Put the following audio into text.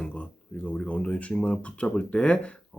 것, 그리고 우리가 온전히 주님만을 붙잡을 때.